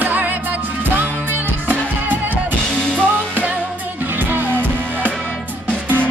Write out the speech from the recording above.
Sorry, but you don't really show it. You broke down and you cried.